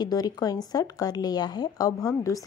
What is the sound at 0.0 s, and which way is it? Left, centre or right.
Speech, centre.